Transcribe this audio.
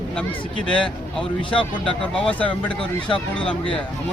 ನಮ್ಗೆ ಸಿಕ್ಕಿದೆ. ಅವ್ರ ವಿಷ ಕೊಟ್ಟು, ಡಾಕ್ಟರ್ ಬಾಬಾ ಸಾಹೇಬ್ ಅಂಬೇಡ್ಕರ್ ಅವ್ರ ವಿಷ ಕೊಡೋದು ನಮಗೆ.